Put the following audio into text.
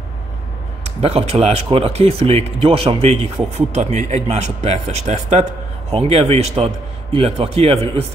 Bekapcsoláskor a készülék gyorsan végig fog futtatni egy 1 másodperces tesztet, hangjelzést ad, illetve a kijelző.